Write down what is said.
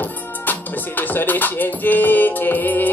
Me see this how they change it.